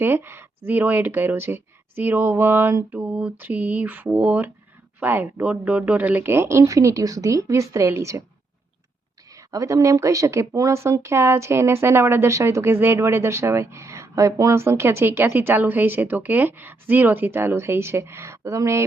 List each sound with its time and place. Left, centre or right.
0.0 s speech: right
9.3 s speech: right